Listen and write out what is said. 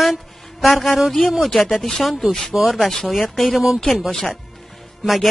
برقراری مجددشان دشوار و شاید غیر ممکن باشد. مگر.